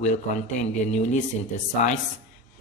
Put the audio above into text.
Will contain the newly synthesized.